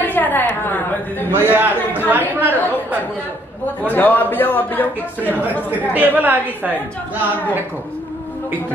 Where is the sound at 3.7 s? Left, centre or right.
Left.